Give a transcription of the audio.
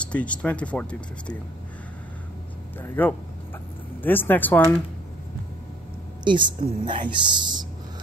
Prestige 2014-15. There you go. But this next one is nice.